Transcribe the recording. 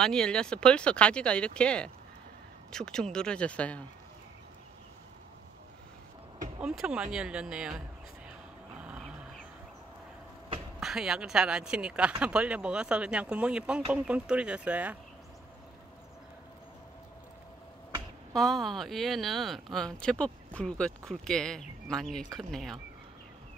많이 열려서 벌써 가지가 이렇게 축축 늘어졌어요. 엄청 많이 열렸네요. 보세요. 약을 잘 안 치니까 벌레 먹어서 그냥 구멍이 뻥뻥뻥 뚫어졌어요. 위에는 제법 굵게 많이 컸네요.